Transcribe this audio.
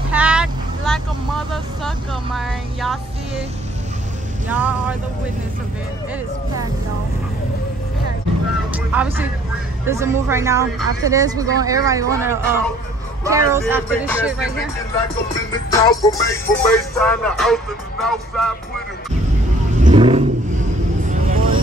Packed like a mother sucker, man. Y'all see it? Y'all are the witness of it. It is packed, y'all. Packed. Obviously, there's a move right now. After this, we're going, everybody going to Carol's after this shit right here. From H-Town to Austin, the North Side put it.